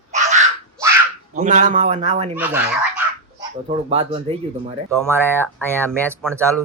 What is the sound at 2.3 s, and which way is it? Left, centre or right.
Speech, centre.